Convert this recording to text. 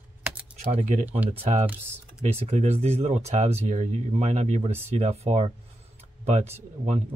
Try to get it on the tabs. Basically, there's these little tabs here. You might not be able to see that far, but one.